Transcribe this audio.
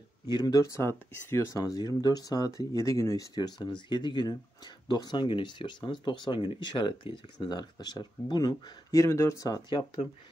24 saat istiyorsanız 24 saati, 7 günü istiyorsanız 7 günü, 90 günü istiyorsanız 90 günü işaretleyeceksiniz arkadaşlar. Bunu 24 saat yaptım.